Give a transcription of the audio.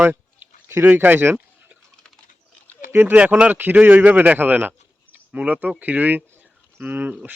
খিরই খাইছেন, কিন্তু এখন আর খিরই ওইভাবে দেখা যায় না। মূলত খিরই।